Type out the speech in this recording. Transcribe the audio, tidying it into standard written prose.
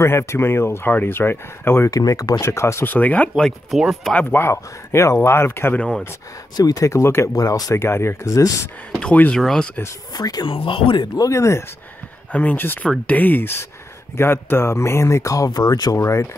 Have too many of those Hardys, right? That way we can make a bunch of customs. So they got like 4 or 5. Wow, they got a lot of Kevin Owens. So we take a look at what else they got here, because this Toys R Us is freaking loaded. Look at this. I mean, just for days. You got the man they call Virgil, right?